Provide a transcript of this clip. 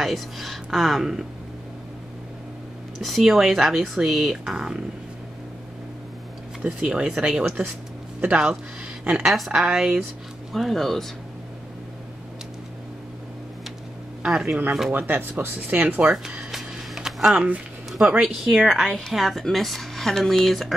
COA is obviously the COAs that I get with the dolls, and SIs, what are those? I don't even remember what that's supposed to stand for. But right here I have Miss Heavenly's.